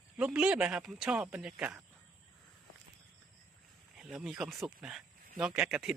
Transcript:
ร่มรื่นนะครับ ผมชอบบรรยากาศ เห็นแล้วมีความสุขนะ นอกจากกฐิน